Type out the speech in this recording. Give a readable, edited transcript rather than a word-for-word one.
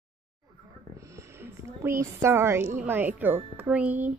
We sorry, Michael Green.